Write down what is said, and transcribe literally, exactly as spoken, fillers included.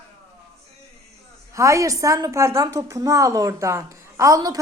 Hayır, sen Nupel'den topunu al oradan. Al Nupel.